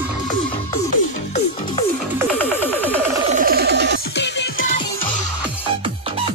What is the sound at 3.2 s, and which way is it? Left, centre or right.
Music, right.